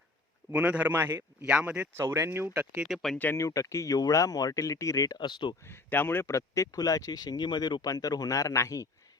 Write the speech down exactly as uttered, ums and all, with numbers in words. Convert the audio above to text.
गुणधर्म आहे. यामध्ये चौऱ्याण्णव टक्के ते पंच्याण्णव टक्के एवढा मॉर्टेलिटी रेट असतो. त्यामुळे प्रत्येक फुलाचे शेंगीमध्ये रूपांतर होणार नाही.